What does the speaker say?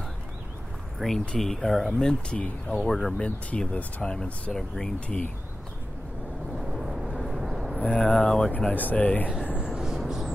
Green tea, or a mint tea. I'll order mint tea this time instead of green tea. What can I say?